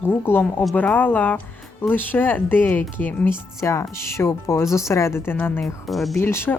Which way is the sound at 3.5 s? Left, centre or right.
Left.